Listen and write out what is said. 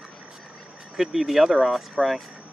Could be the other osprey.